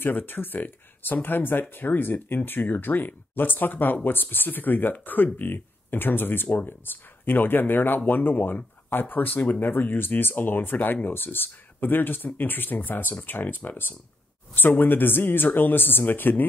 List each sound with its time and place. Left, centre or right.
0.0 s speech: left